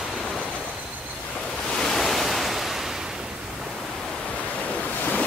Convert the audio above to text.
(no speech)